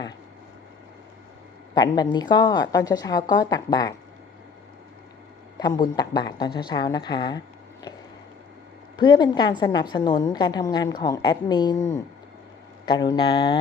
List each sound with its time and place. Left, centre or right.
1.7 s a woman's voice: centre
5.5 s a woman's voice: centre
9.0 s a woman's voice: centre
12.8 s a woman's voice: centre